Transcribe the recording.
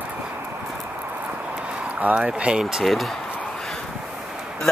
I painted.